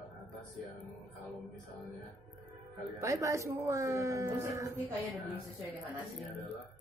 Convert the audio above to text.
Atas yang kalau misalnya kalian Bye bye semua. Terus putih kayak belum sesuai dengan asli. Ini adalah.